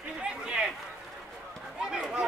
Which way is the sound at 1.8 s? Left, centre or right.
Centre.